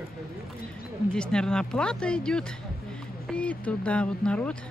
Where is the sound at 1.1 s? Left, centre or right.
Centre.